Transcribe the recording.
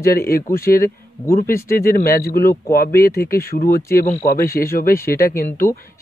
2021-এর group স্টেজের ম্যাচগুলো কবে থেকে শুরু হচ্ছে এবং কবে শেষ হবে সেটা কিন্তু।